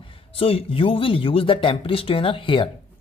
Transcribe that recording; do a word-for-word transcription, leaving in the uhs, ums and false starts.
So you will use the temporary strainer here.